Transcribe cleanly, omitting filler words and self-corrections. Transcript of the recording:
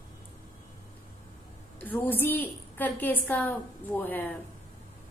रोजी करके इसका वो है।